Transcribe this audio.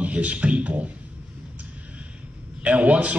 His people. And whatsoever